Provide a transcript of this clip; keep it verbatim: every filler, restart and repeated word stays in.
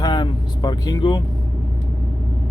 Jechałem z parkingu.